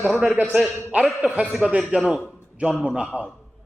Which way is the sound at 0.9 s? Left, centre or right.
Centre.